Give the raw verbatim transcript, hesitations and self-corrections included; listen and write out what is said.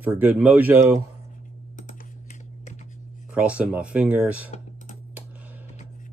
For good mojo. Crossing my fingers.